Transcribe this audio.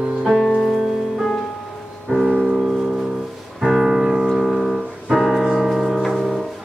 (no speech)